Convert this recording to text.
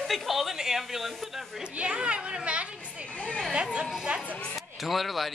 They called an ambulance and everything. Yeah, I would imagine. That's upsetting. Don't let her lie to